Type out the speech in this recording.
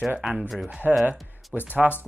Andrew Herr was tasked